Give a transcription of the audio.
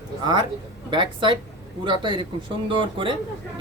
আর back side পুরাটা এরকম সুন্দর করে।